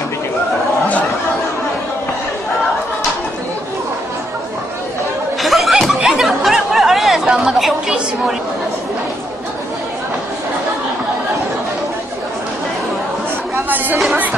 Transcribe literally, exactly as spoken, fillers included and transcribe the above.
え、でもこれ、これあれじゃないですか、なんか大きい絞り。進んでますか？